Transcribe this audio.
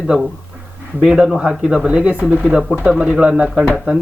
ಬೇಡನು ಹಾಕಿದ ಬಲೆಗೆ ಸಿಲುಕಿದ ಪುಟ್ಟ ಮರಿಗಳನ್ನು ಕಂಡ ತಂದೆ.